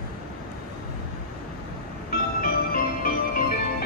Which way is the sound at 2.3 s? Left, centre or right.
Left.